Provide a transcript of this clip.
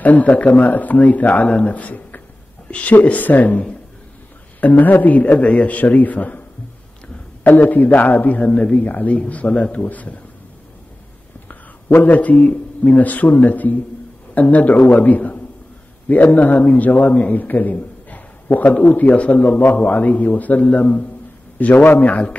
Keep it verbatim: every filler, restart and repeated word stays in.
أنت كما أثنيت على نفسك. الشيء الثاني أن هذه الأدعية الشريفة التي دعا بها النبي عليه الصلاة والسلام، والتي من السنة أن ندعو بها لأنها من جوامع الكلم، وقد أوتي صلى الله عليه وسلم جوامع الكلم.